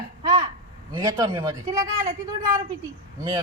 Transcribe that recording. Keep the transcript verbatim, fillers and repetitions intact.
हा. मी येतो मी मध्ये. तिला काय आलं, ती थोडी दारू पिती. मी.